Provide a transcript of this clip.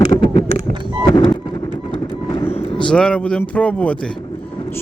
Зараз будемо пробувати.